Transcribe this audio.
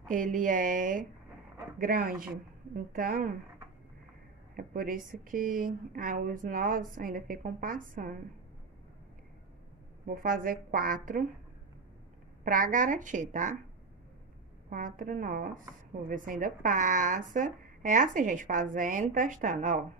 Ele é grande, então é por isso que os nós ainda ficam passando. Vou fazer 4 pra garantir, tá? 4 nós. Vou ver se ainda passa. É assim, gente, fazendo, testando, ó.